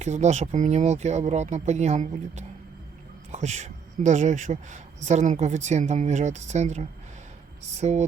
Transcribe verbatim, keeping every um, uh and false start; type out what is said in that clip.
Туда, що по минималке обратно, по деньгам будет. Хоч даже якщо з гарним коефіцієнтом виїжджати з центру. Село.